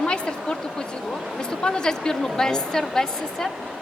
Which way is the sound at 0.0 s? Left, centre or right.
Left.